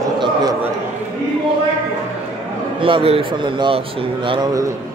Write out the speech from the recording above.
Look up here, right? I'm not really from the north, so you know, I don't really.